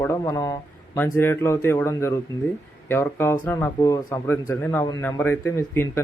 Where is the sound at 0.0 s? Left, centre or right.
Centre.